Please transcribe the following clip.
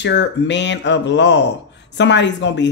Man of law. Somebody's going to be